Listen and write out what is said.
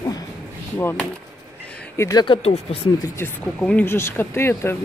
Ладно. И для котов, посмотрите, сколько. У них же ж коты, это.